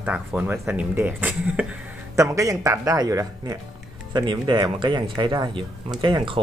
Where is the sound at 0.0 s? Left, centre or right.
Centre.